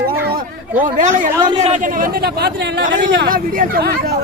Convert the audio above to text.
உன் வேலை எல்லாமே வந்து நான் பார்த்துட்டேன் எல்லா கடையிலும். விடியல்.